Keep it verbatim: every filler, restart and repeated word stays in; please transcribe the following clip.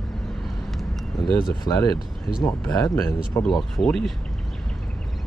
And there's a flathead. He's not bad, man. He's probably like forty.